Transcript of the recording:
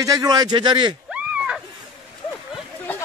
제자리로 와요, 제자리.